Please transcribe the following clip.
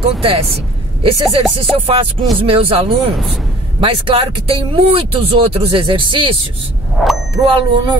Acontece, esse exercício eu faço com os meus alunos, mas claro que tem muitos outros exercícios para o aluno.